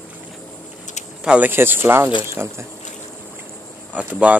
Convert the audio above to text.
Probably catch flounder or something. Off the bottom.